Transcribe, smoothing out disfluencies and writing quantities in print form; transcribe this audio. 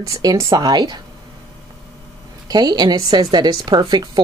Inside. Okay, and it says that it's perfect